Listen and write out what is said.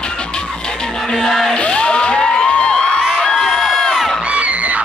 Okay.